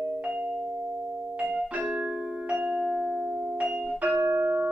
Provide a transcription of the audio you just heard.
(no speech)